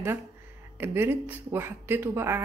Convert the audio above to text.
ده برد وحطيته بقى.